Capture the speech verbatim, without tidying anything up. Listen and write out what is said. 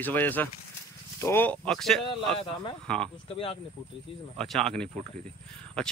इस वजह से। तो अक्सर लाया था मैं, हाँ, उसका भी आंख नहीं फूट रही थी इसमें। अच्छा, आंख नहीं फूट रही थी। अच्छा।